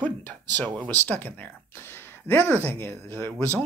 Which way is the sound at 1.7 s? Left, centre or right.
Left.